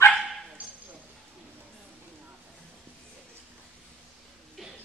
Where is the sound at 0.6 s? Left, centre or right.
Right.